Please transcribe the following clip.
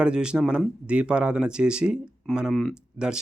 చూసినా మనం దీపారాధన చేసి మనం దర్శనం.